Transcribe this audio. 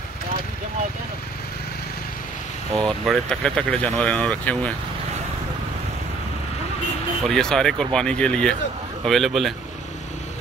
और बड़े तकड़े तकड़े जानवर इन्होंने रखे हुए हैं और ये सारे कुर्बानी के लिए अवेलेबल हैं।